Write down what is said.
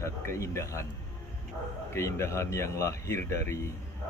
Keindahan, keindahan yang lahir dari